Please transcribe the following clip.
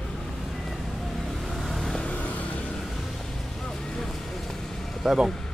Tá bom.